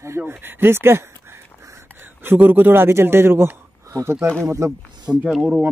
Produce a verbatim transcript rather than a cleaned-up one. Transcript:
Risk है। रुको रुको थोड़ा आगे चलते हैं, रुको। हो सकता है कोई मतलब शमशान और।